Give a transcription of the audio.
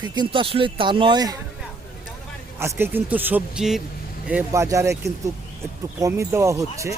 কিন্তু আসলে তা নয়, আজকে কিন্তু সবজির বাজারে কিন্তু একটু কমই দেওয়া হচ্ছে।